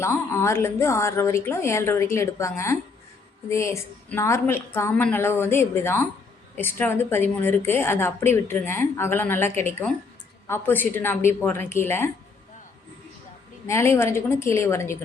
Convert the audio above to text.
6லேருந்து 6.5 வரைக்கும் 7.5 வரைக்கும் எடுப்பாங்க. இது நார்மல் காமன் அளவு வந்து இப்படி தான். எக்ஸ்ட்ரா வந்து 13 இருக்குது, அதை அப்படி விட்டுருங்க, அகலம் நல்லா கிடைக்கும். ஆப்போசிட்டு நான் அப்படியே போடுறேன். கீழே மேலேயும் வரைஞ்சிக்கணும், கீழே வரைஞ்சிக்கணும்.